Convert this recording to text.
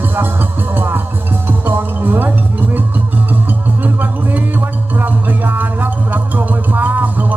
รหัสสว่างตอนเหนือชีวิต คืนวันพรุ่งนี้วัดรำพยานะครับหลังโรงไฟฟ้าอำเภอวัง